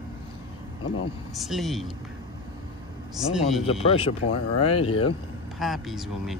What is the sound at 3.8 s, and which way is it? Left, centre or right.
Speech, centre.